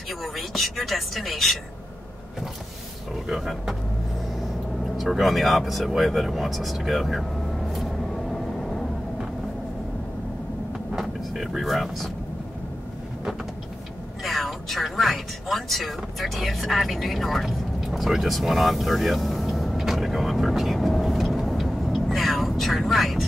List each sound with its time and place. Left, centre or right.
0.2 s speech: centre
3.3 s speech: centre
4.9 s speech: centre
10.9 s vehicle: centre
11.4 s speech: centre
14.2 s a sound: centre